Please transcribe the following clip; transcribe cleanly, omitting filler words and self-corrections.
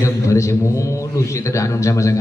Ghâmbhâr sè mulus, sè tadâ' anun sama sakalè.